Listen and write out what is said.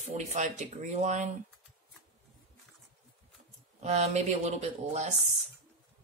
45-degree line. Maybe a little bit less.